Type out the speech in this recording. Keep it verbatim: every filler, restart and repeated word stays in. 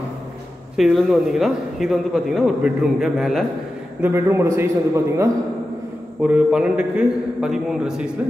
So இதுலேருந்து வந்தீங்கன்னா இது வந்து பார்த்திங்கன்னா ஒரு பெட்ரூம்ங்க. மேலே இந்த பெட்ரூமோட சைஸ் வந்து பார்த்திங்கன்னா ஒரு பன்னெண்டுக்கு பதிமூன்றரை சைஸில்.